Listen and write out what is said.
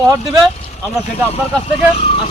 উপহার দিবে, আমরা সেটা আপনার কাছ থেকে।